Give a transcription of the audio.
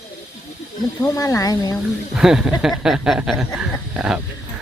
มันโทรมาหลายแมว ครับ